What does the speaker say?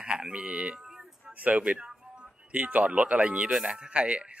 หารมี service ที่จอดรถอะไรอย่างนี้ด้วยนะ ถ้าใคร